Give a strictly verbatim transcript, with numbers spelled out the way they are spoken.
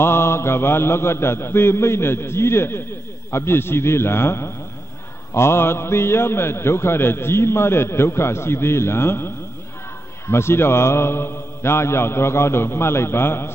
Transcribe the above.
အာကဘာလောကတသေမိတ်နဲ့ကြီးတဲ့အပြစ်ရှိသေးလား။အော်သေရမဲ့ဒုက္ခတဲ့ကြီးမားတဲ့ဒုက္ခရှိသေးလား။မရှိတော့။ဒါကြောင့်တော်ကောင်းတို့မှတ်လိုက်ပါ။